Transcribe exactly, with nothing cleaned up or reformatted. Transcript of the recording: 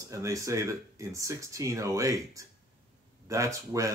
And they say that in sixteen oh eight, that's when